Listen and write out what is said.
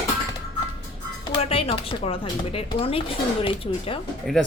পুরাটাই নকশা করা থাকবে। এটা অনেক সুন্দর এই চুড়িটা। এটা।